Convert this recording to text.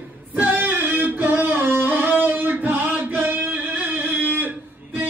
Sir को उठाकर।